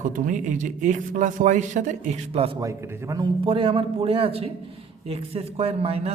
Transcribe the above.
তুমি এই যে এক্স প্লাস ওয়াইয়ের সাথে x plus Y কেটেছে, মানে উপরে আমার পড়ে আছে x square minus.